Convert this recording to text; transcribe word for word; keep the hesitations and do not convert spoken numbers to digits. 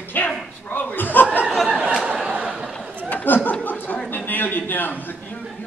The cameras were always. It was hard to nail you down, but you, you.